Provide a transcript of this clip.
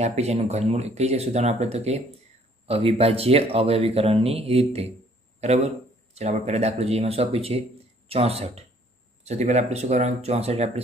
આપી છે એનું ઘનમૂળ કઈ રીતે શોધવાનું આપણે? તો કે અવિભાજ્ય અવયવીકરણની રીતે, બરાબર. ચાલો આપણે પહેલાં દાખલો જોઈએ. એમાં શું આપ્યું છે? 64. સૌથી પહેલાં આપણે શું કરવાનું? 64 આપણે.